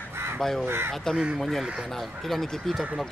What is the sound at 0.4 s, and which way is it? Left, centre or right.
Speech, centre.